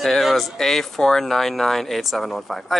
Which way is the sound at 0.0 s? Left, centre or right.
Centre.